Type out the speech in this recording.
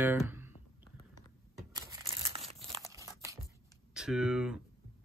2.